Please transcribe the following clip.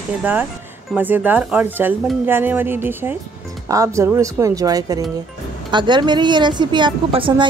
मज़ेदार और जल्द बन जाने वाली डिश है, आप ज़रूर इसको एंजॉय करेंगे। अगर मेरी ये रेसिपी आपको पसंद आई।